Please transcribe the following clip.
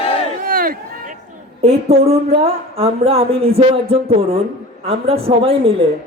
এই তরুণরা, আমি নিজেও একজন তরুণ, আমরা সবাই মিলে।